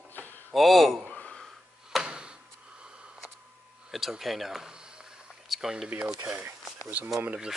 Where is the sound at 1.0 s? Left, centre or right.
Left.